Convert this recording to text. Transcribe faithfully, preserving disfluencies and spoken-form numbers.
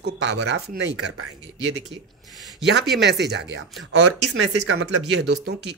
को power of नहीं कर पाएंगे। ये देखिए यहाँ पे मैसेज आ गया और इस मैसेज का मतलब यह है दोस्तों कि।